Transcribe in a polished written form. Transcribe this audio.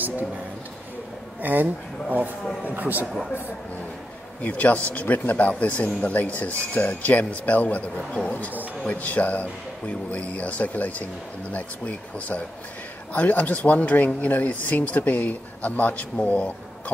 Demand and of inclusive growth. You've just written about this in the latest GEMS Bellwether report, which we will be circulating in the next week or so. I'm just wondering, you know, it seems to be a much more